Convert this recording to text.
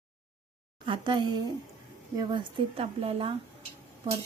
आता हे व्यवस्थित आपल्याला.